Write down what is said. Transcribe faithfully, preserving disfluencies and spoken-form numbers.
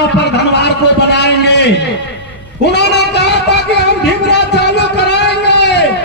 पर धनवार को बनाएंगे। उन्होंने कहा था कि हम ढिबरा चालू कराएंगे।